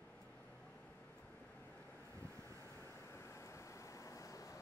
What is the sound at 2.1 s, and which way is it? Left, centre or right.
Vehicle, left.